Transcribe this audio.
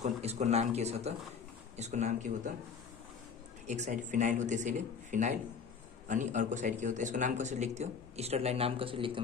यसको नाम के छ त? यसको नाम के हो त? एक साइड फिनाइल हो, त्यसैले फिनाइल। अनि अर्को साइड के हो त? यसको नाम कसरी लेख्थ्यो? इस्टरलाई नाम कसरी लेख्थ्यो?